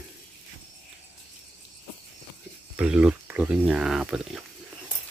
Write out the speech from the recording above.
Blur-blurnya apa tuh ya?